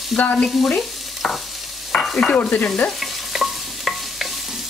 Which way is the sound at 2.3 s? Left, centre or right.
Left.